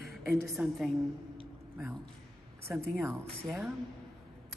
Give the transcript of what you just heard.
Into something, well, something else, yeah?